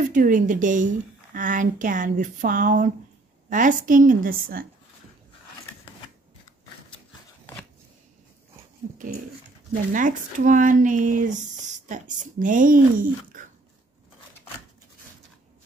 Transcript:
During the day and can be found basking in the sun. Okay, the next one is the snake.